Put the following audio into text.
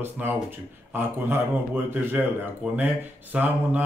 Vas naučim. Ako naravno budete želeli, ako ne, samo na